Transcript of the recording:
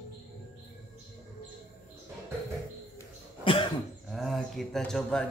Nah, kita coba.